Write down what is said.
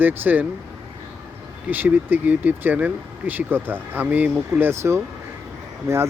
দেখছেন কৃষিভিত্তিক YouTube channel কৃষিকথা। আমি মুকুল এসো। আমি আজ।